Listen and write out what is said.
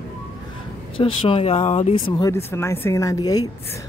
Just showing y'all these some hoodies for $19.98.